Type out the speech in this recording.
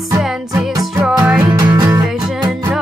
And destroy vision.